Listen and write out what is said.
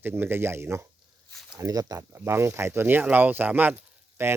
มันจะใหญ่เนาะ อันนี้ก็ตัดบางไผ่ตัวเนี้ยเราสามารถแปลง